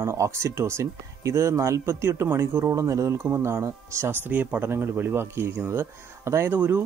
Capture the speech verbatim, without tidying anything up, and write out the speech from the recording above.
Oxytocin. ഇത് നാൽപ്പത്തിയെട്ട് മണിക്കൂറോളം നിലനിൽക്കുമെന്നാണ് ശാസ്ത്രീയ പഠനങ്ങൾ വെളിവാക്കിയിരിക്കുന്നത്. അതായത് ഒരു